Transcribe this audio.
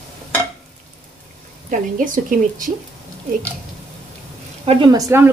डालेंगे सूखी मिर्ची एक, और जो मसाला हम लोग।